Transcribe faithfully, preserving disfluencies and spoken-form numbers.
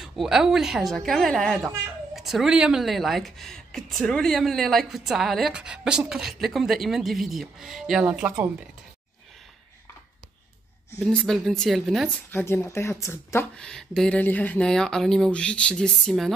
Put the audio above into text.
وأول حاجة كما العادة كثروا ليا من les likes، كثروا ليا من les likes والتعاليق باش نبقى نحط لكم دائما des vidéos. يلا نتلاقاو من بعد. بالنسبة لبنتي البنات غادي نعطيها تغدى، دايرة ليها هنايا، راني ما وجدتش ديال السيمانة.